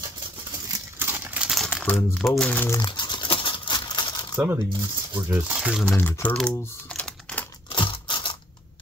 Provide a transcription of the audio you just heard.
Friends Bowling. Some of these were just, here's a Ninja Turtles.